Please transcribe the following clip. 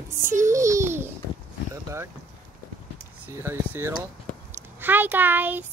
See. Step back. See how you see it all? Hi guys.